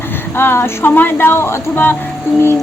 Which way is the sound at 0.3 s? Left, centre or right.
Left.